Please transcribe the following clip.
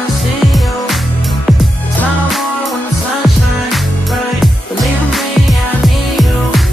See you. Smile more when the sun shines bright. Believe me, I need you.